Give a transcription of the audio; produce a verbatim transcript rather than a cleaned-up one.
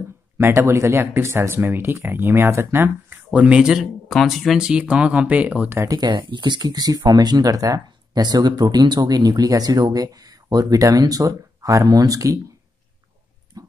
Metabolically active cells में भी, ठीक है, ये हमें याद रखना है। और मेजर कॉन्स्टिट्यूएंट्स ये कहाँ कहाँ पे होता है, ठीक है, ये किसकी किसी फॉर्मेशन करता है, जैसे हो गए प्रोटीन्स हो गए, न्यूक्लिक एसिड हो गए और विटामिन्स और हार्मोन्स की।